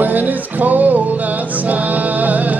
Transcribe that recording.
When it's cold outside.